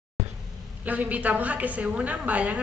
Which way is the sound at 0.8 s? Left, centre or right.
Centre.